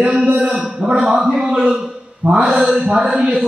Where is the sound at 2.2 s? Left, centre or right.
Right.